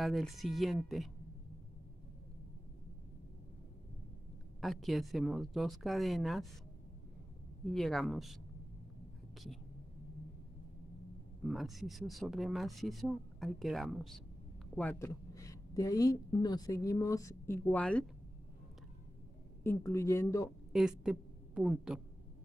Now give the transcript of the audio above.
Del siguiente. Aquí hacemos dos cadenas y llegamos aquí. Macizo sobre macizo, ahí quedamos 4. De ahí nos seguimos igual, incluyendo este punto.